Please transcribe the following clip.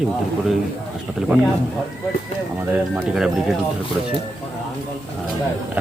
উদ্ধার করে হাসপাতালে পাঠানো হয়। আমাদের মাটিগাড়া ব্রিগেড উদ্ধার করেছে।